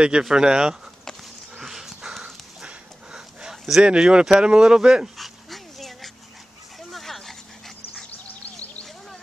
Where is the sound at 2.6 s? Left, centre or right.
Centre.